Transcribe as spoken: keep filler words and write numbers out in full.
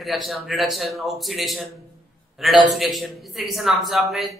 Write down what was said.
Reaction, reduction, oxidation, redox reaction, इस तरीके से नाम से आपने।